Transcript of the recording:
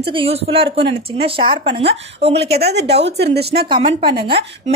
யூஸ்ஃபுல்லாக இருக்கும்னு நினச்சிங்கன்னா ஷேர் பண்ணுங்கள். உங்களுக்கு ஏதாவது டவுட்ஸ் இருந்துச்சுன்னா கமெண்ட் பண்ணுங்கள்.